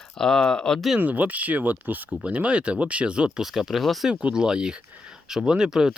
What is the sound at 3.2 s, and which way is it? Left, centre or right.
Speech, centre.